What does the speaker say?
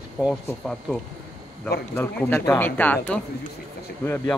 Posto fatto dal comitato. Noi abbiamo.